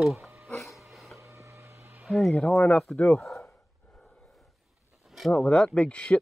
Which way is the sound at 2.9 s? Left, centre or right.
Centre.